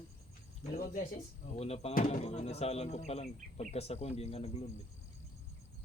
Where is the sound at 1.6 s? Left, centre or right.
Left.